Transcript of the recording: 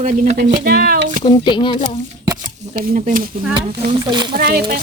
Baka di na pa yung Daw. Kunti nga lang. Baka di na pa yung mapigma. Marami pa.